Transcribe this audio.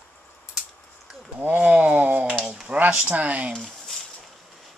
Oh, brush time.